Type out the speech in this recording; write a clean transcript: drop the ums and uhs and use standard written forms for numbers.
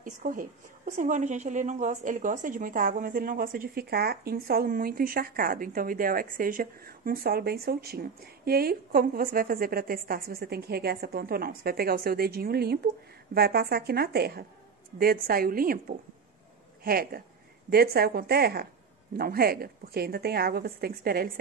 Escorrer. O singônio, gente, ele não gosta, ele gosta de muita água, mas ele não gosta de ficar em solo muito encharcado. Então, o ideal é que seja um solo bem soltinho. E aí, como que você vai fazer para testar se você tem que regar essa planta ou não? Você vai pegar o seu dedinho limpo, vai passar aqui na terra. Dedo saiu limpo? Rega. Dedo saiu com terra? Não rega, porque ainda tem água, você tem que esperar ele